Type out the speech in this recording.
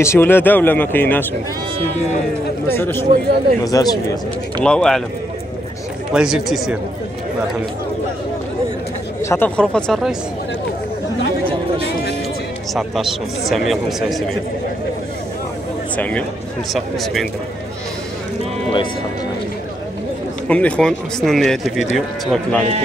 شي ولاده ولا ما كايناش؟ سيدي مازال شوية، مازال شوية، الله اعلم. الله يجيب التيسير. الله يرحمه. شحال طاب خروفات الرئيس؟ 19 975، 975 درهم. الله يسخر. المهم الاخوان وصلنا لنهاية الفيديو، تبارك الله عليكم.